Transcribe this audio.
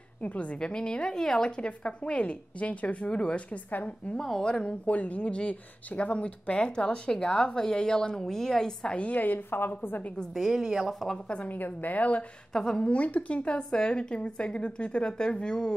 Inclusive a menina, e ela queria ficar com ele. Gente, eu juro, acho que eles ficaram uma hora num rolinho de... Chegava muito perto, ela chegava e aí ela não ia e saía, e ele falava com os amigos dele, e ela falava com as amigas dela. Tava muito quinta série, quem me segue no Twitter até viu.